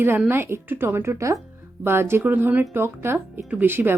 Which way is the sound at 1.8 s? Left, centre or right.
Right.